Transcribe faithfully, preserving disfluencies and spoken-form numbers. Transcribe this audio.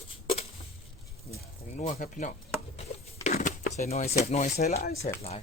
นี่ผงนัวครับพี่น้อง ใส่น้อยแสบน้อยใส่หลายแสบหลาย